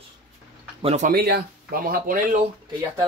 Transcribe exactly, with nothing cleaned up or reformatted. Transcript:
Bueno, familia, vamos a ponerlo, que ya está.